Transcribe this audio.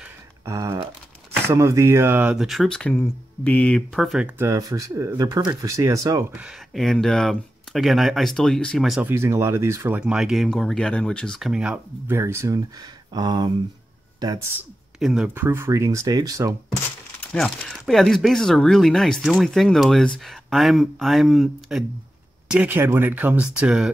Some of the troops can be perfect they're perfect for CSO. And again, I still see myself using a lot of these for like my game, Gormageddon, which is coming out very soon. That's in the proofreading stage. So yeah, but yeah, these bases are really nice. The only thing though is I'm a dickhead when it comes to